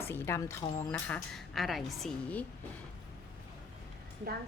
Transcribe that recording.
สีดำทองนะคะ อะไหล่สี ด้าน